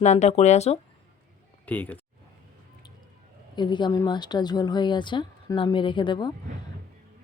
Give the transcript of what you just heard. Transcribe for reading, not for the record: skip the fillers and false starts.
স্নানটা করে আসো। ঠিক আছে। এদিকে আমি মাছটা ঝোল হয়ে গেছে, নামিয়ে রেখে দেবো।